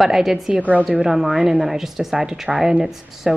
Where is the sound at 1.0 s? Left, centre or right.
Centre.